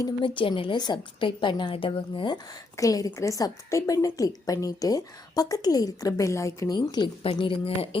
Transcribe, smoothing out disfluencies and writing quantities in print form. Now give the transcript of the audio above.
நம்ம சேனலை சப்ஸ்கிரைப் பண்ணாதவங்க கீழே இருக்கிற சப்ஸ்கிரைப் பண்ண கிளிக் பண்ணிவிட்டு பக்கத்தில் இருக்கிற பெல் ஐக்கனையும் கிளிக் பண்ணிடுங்க.